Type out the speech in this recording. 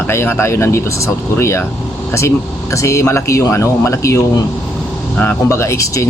Kaya nga tayo nandito sa South Korea kasi malaki yung kumbaga exchange.